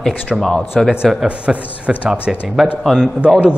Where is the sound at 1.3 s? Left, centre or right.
Centre.